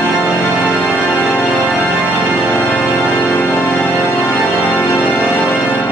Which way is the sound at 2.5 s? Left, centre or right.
Left.